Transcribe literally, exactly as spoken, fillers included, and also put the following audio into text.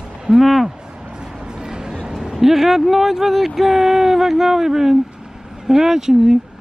Nou. Je raadt nooit wat ik, uh, waar ik nou weer ben. Raad je niet.